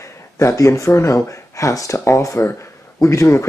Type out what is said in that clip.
that the Inferno has to offer. We'll be doing a quick